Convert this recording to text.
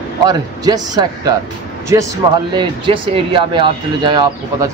और जिस सेक्टर, जिस मोहल्ले, जिस एरिया में आप चले जाएं, आपको पता।